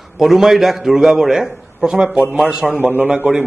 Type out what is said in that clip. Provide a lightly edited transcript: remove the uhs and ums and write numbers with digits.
পদুমাৰী দাস দুৰ্গাবৰে প্ৰথমে পদ্মাৰ চৰণ বন্দনা কৰি।